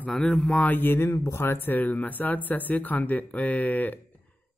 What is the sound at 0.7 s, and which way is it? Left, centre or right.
Speech, left.